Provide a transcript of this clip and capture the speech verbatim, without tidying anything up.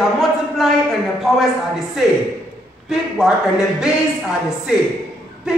Are multiplying and the powers are the same. Pick one and the base are the same. Pick.